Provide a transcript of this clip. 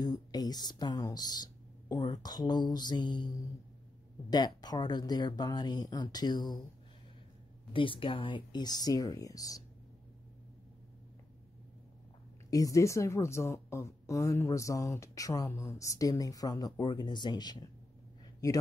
A spouse or closing that part of their body until this guy is serious? Is this a result of unresolved trauma stemming from the organization? You don't.